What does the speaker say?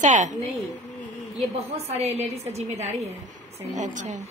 नहीं, ये बहुत सारे लेडीज का जिम्मेदारी है। अच्छा।